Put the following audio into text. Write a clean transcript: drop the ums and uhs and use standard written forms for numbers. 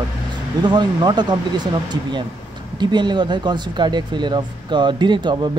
Yo the following not a complication of TPN. टिपिएनले गर्दाखेरि congestive cardiac failure of direct अब।